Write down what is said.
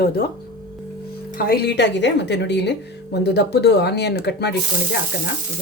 ಅದು ಆಯಿಲ್ ಹೀಟಾಗಿದೆ. ಮತ್ತು ನೋಡಿ, ಇಲ್ಲಿ ಒಂದು ದಪ್ಪದು ಆನಿಯನ್ನು ಕಟ್ ಮಾಡಿ ಇಟ್ಕೊಂಡಿದ್ದೆ, ಹಾಕೋಣ.